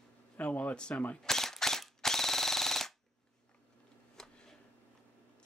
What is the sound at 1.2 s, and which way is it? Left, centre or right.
Machine gun, centre.